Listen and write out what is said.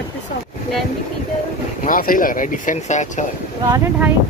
Length भी ठीक है। हाँ सही लग रहा है, डिसेंट सा अच्छा है। 2.5।